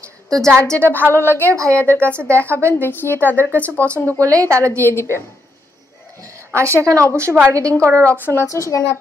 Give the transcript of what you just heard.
তো যার যেটা ভালো লাগে ভাইয়াদের কাছে দেখাবেন, দেখিয়ে তাদের কাছে পছন্দ করলেই তারা দিয়ে দিবে। আর সেখানে অবশ্যই বার্গেনিং করার অপশন আছে, সেখানে।